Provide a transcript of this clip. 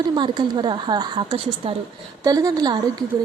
మార్గాల ద్వారా ఆకర్షిస్తారు. తల్లిదండ్రుల ఆరోగ్య.